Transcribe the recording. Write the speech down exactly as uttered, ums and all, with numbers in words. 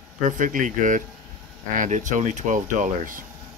Perfectly good, and it's only twelve dollars.